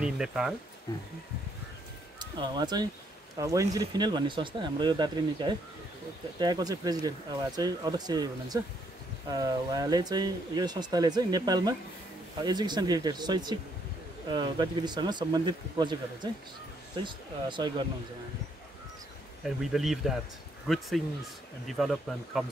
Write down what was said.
In Nepal. उहाँ चाहिँ ओएनजिडी phenyl भन्ने संस्था, हाम्रो यो दात्री निकाय, त्यहाँको चाहिँ प्रेसिडेन्ट, उहाँ चाहिँ अध्यक्ष हुनुहुन्छ। उहाँले चाहिँ यो संस्थाले चाहिँ नेपालमा एजुकेसन रिलेटेड शैक्षिक गतिविधिसँग सम्बन्धित प्रोजेक्टहरू चाहिँ सहयोग गर्नुहुन्छ उहाँले। And we believe that good things and development comes.